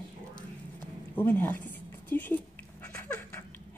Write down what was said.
Oh, mijn hart zit te douchen.